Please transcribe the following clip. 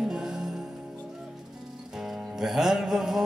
והלבבות.